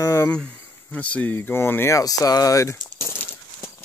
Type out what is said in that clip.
Let's see, go on the outside.